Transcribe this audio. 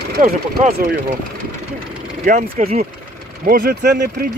Я вже показував його. Я вам скажу, може, це не.